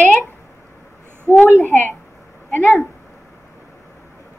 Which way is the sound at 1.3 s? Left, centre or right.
Left.